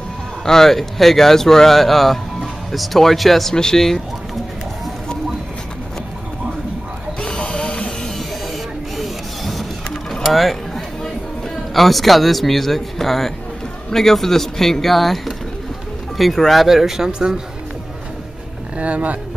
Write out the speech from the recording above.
Alright, hey guys, we're at this toy chest machine. Alright. Oh, it's got this music. Alright. I'm gonna go for this pink guy. Pink rabbit or something.